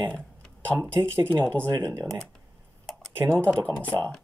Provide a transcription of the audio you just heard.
定期的に訪れるんだよね。毛の歌とかもさ、